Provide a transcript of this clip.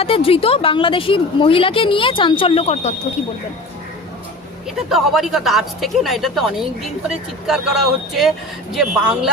ধৃত বাংলাদেশি মহিলাকে নিয়ে চাঞ্চল্যকর তথ্য, কি বলবেন? এটা তো হবারই কথা, আজ থেকে না, এটা তো অনেক দিন ধরে চিৎকার করা হচ্ছে যে বাংলা।